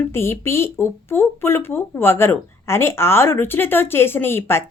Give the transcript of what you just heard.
తీపి, ఉప్పు, పులుపు, వగరు అని 6 రుచులతో చేసిన ఈ.